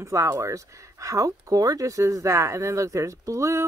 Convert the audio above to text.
Flowers. How gorgeous is that? And then look, there's blue.